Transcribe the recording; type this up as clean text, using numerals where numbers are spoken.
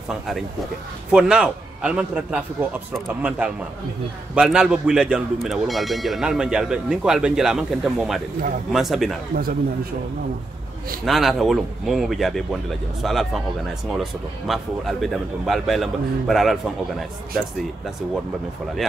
Faŋ arrange kuu ke. For now, ali maŋ tara traffic o obstruct kaŋ, m maŋ taa ali maa. Bari niŋ ali be buyi la jaŋ luŋ miŋ na, wo luŋ ali be n je la, niŋ ali maŋ n je, niŋ n ko ali be n je la, a maŋ ke nte moo maa de. Mansa bi naa la. Mansa bi naa, inshallah. Niŋ a naata wo luŋ, moo wo moo be jee a be bondi la jaŋ. So ali ali faŋ organize, ŋa wo le soto. M maŋ a fo ali be daamiŋ to, m be ali bayi la, bari ali ali faŋ organize. That's the word m be miŋ fo la ali ye.